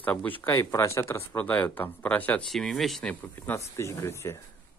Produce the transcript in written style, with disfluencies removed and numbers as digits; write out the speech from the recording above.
А бычка и поросят распродают. Там поросят 7-месячные по 15 тысяч, говорит, все.